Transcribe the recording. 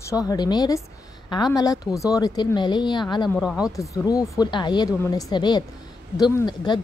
شهر مارس. عملت وزارة المالية على مراعاة الظروف والأعياد والمناسبات ضمن جدول.